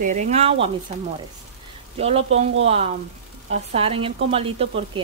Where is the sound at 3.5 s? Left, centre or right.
Centre.